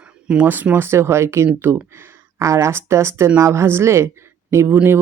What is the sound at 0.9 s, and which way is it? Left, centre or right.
Speech, right.